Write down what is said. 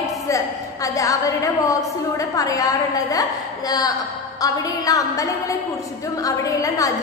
അത് അവരുടെ വർക്ക്സിലൂടെ പറയാറുള്ളത് അവിടെയുള്ള അമ്പലങ്ങളെ കുറിച്ചിട്ടും അവിടെയുള്ള നദി.